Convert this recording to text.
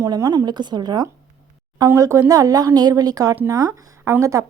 மூலமாக நம்மளுக்கு சொல்கிறான். அவங்களுக்கு வந்து அல்லாஹ் நேர்வழி காட்டினா அவங்க தப்பு.